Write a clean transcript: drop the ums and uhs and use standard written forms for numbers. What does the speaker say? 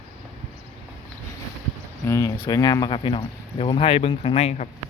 นี่สวยงามมากครับพี่น้อง เดี๋ยวผมพาไปเบิ่งข้างในครับ